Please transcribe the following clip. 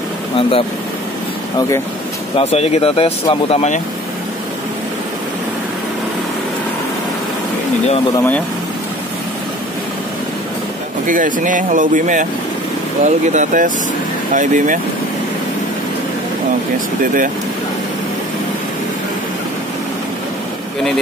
Mantap. Oke, langsung aja kita tes lampu utamanya. Ini dia lampu utamanya. Oke guys, ini low beam ya. Lalu kita tes high beam ya. Oke, seperti itu ya. Ini dia.